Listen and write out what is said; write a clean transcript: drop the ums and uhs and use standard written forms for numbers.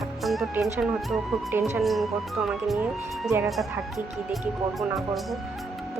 থাকতাম তো টেনশন হতো, খুব টেনশন করতো আমাকে নিয়ে যে একা একা থাকি, কী দেখি করবো না করবো। তো।